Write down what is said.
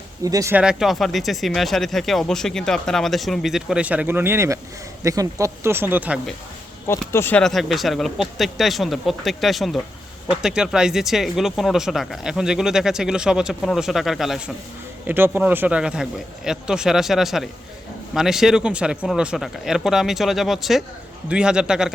ঈদের সেরা একটা অফার দিচ্ছে সিমিয়া শাড়ি থেকে। অবশ্যই কিন্তু আপনারা আমাদের শোরুম ভিজিট করে এই শাড়িগুলো নিয়ে নেবেন। দেখুন কত সুন্দর থাকবে, কত সেরা থাকবে শাড়িগুলো, প্রত্যেকটাই সুন্দর, প্রত্যেকটাই সুন্দর। প্রত্যেকটার প্রাইস দিচ্ছে এগুলো 1500 টাকা। এখন যেগুলো দেখাচ্ছে এগুলো সব হচ্ছে 1500 টাকার কালেকশন। এটাও 1500 টাকা থাকবে। এত সেরা সেরা শাড়ি, মানে সেরকম শাড়ি 1500 টাকা। এরপরে আমি চলে যাব হচ্ছে 2000 টাকার।